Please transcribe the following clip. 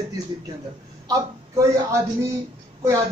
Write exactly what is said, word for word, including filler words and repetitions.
तीस दिन के अंदर। अब कोई आदमी कोई आदमी।